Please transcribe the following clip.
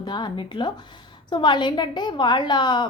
అన్నిట్లో. సో వాళ్ళు ఏంటంటే వాళ్ళ